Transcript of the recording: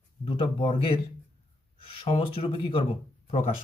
দুটো বর্গের সমষ্টিরূপে কি করব? প্রকাশ।